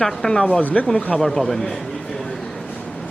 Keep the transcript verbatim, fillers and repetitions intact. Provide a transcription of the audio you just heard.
চারটা না বাজলে কোনো খাবার পাবেন না।